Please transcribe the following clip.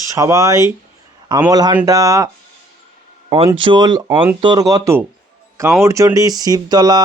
সবাই আমলহান্ডা অঞ্চল অন্তর্গত কাউরচণ্ডী শিবতলা।